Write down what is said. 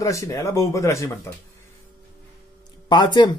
राशी नाही, याला बहुपद राशी म्हणतात. 5m.